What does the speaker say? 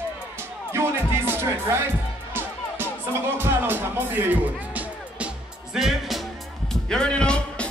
Unity is strength, right? So I'm going to call out a Mobay youth. See? You ready now?